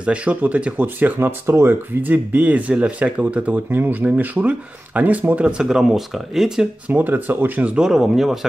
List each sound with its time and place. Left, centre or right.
0.0 s speech: centre
5.6 s speech: centre
6.9 s speech: right
7.7 s speech: centre